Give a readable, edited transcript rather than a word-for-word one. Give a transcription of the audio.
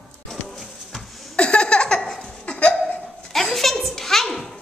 Everything's paint.